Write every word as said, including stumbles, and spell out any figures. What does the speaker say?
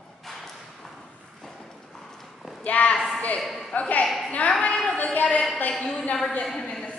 Yes, good. Okay, now I want you to look at it like you would never get him in this.